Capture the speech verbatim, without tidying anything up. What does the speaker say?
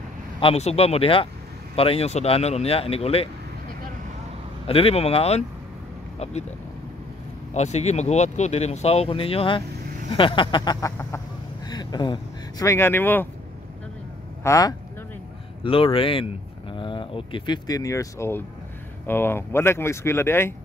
Ah, magsugba mo diha para inyong sudanon unya inig uli. Ah, diri mo mangaon? Apit. Oh, sige, maghuwat ko diri mo sawo ko ninyo ha. Sumay nga nimo? Lorraine. Ha? Lorraine. Lorraine. Ah, okay, fifteen years old. Oh, wala ka mag-eskwela di ay?